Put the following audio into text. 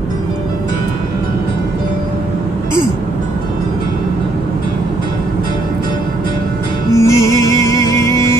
你。